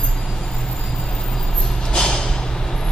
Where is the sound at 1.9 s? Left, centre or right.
Centre.